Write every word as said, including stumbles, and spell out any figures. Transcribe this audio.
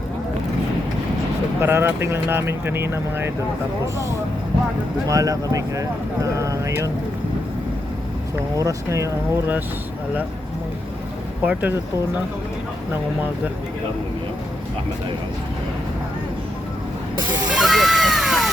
So kararating lang namin kanina, mga idol, tapos gumala kami nga- ah, ngayon. So ang oras ngayon, ang oras ala mag quarter to two na ng umaga.